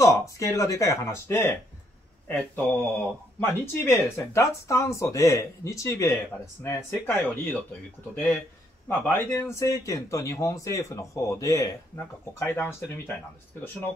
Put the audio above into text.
スケールがでかい話で、まあ、日米ですね、脱炭素で日米がですね、世界をリードということで、まあ、バイデン政権と日本政府の方で、なんかこう会談してるみたいなんですけど、首脳。